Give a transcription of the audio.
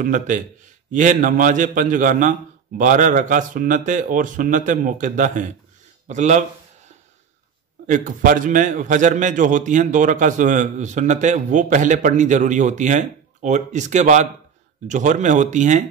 सुन्नतें। यह नमाज पंजगाना 12 रकात सुन्नतें और सुन्नत मुक़द्दा हैं। मतलब एक फ़र्ज में फजर में जो होती हैं 2 रकात सुन्नतें, वो पहले पढ़नी ज़रूरी होती हैं और इसके बाद जोहर में होती हैं।